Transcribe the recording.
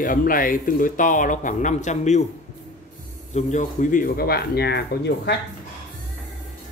Ấm này tương đối to, nó khoảng 500 ml, dùng cho quý vị và các bạn nhà có nhiều khách.